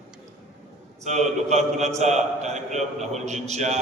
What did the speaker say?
लोकार्पणाचा कार्यक्रम राहुलजींच्या.